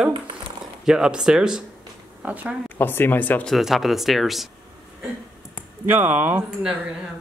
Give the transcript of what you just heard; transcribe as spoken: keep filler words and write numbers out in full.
Yeah, upstairs? I'll try. I'll see myself to the top of the stairs. Aw. This is never gonna happen.